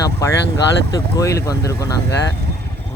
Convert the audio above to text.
பழங்காலத்து கோயிலுக்கு வந்திருக்கோம் நாங்கள்.